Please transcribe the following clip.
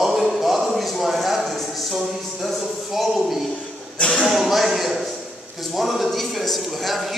The other reason why I have this is so he doesn't follow me and follow my hands. Because one of the defenses we have